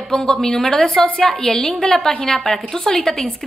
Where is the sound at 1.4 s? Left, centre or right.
Centre.